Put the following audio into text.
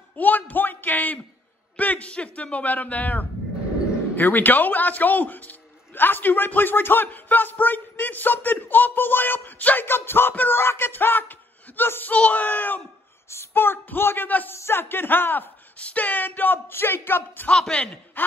1 point game. Big shift in momentum there. Here we go. Askew, right place, right time. Fast break, needs something. Off the layup. Jacob Toppin, rack attack. The slam. Spark plug in the second half. Stand up, Jacob Toppin.